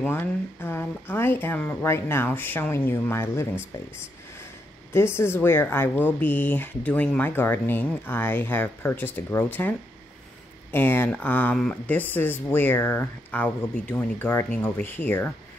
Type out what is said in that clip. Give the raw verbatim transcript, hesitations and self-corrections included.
One, um, I am right now showing you my living space. This is where I will be doing my gardening. I have purchased a grow tent, and um, this is where I will be doing the gardening over here.